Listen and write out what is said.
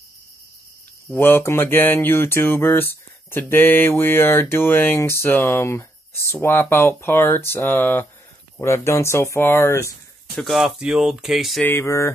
Welcome again, YouTubers. Today we are doing some swap out parts. What I've done so far is took off the old Ksaver.